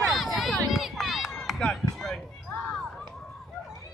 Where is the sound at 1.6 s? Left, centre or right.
Centre.